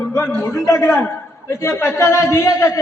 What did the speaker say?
मोडून टाकला. ते 50,000 दिले.